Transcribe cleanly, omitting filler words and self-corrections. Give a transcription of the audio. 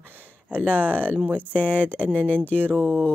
على المعتاد اننا نديرو.